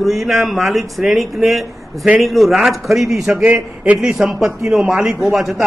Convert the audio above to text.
ગૃહીના માલિક શ્રેણિકનું રાજ ખરીદી શકે એટલી સંપત્તિનો માલિક હોવા છતાં.